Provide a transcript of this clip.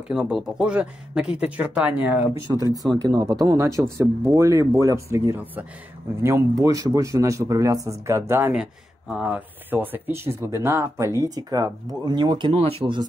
Кино было похоже на какие-то очертания обычного традиционного кино, а потом он начал все более и более абстрагироваться. В нем больше и больше начал проявляться с годами философичность, глубина, политика. У него кино начало уже